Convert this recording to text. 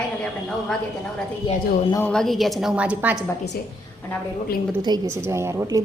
Finally આપણે 9 વાગે તે નવરા થઈ ગયા. જો 9 વાગી ગયા છે, 9માં હજી 5 બાકી છે અને આપણે રોટલીને બધું થઈ ગયું છે. જો અહીંયા રોટલી.